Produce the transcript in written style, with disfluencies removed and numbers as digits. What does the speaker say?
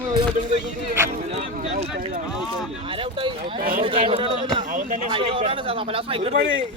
ഒരു പണി.